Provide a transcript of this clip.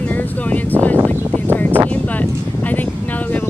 Nerves going into it, like with the entire team, but I think now that we have a